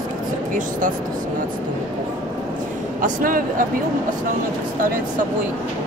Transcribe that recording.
Церквей XVI-XVII веков. Основной объем основной представляет собой